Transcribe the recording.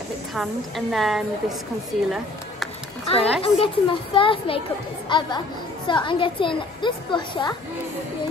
A bit tanned, and then this concealer. It's very nice. I am getting my first makeup ever, so I'm getting this blusher.